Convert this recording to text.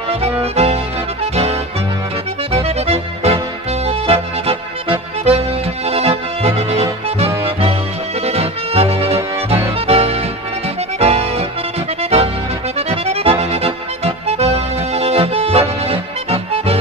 (no speech)